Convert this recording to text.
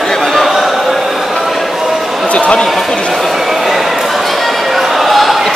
네, 맞아요. 제 자리 바꿔주셨어요?